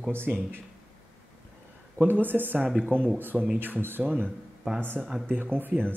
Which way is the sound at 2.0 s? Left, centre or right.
Right.